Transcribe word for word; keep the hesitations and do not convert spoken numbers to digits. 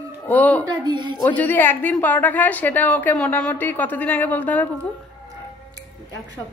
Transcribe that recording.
ও ও যদি একদিন পরোটা খায় সেটা ওকে মোটামুটি কতদিন আগে বলতে হবে পুপু? এক সপ্তাহ।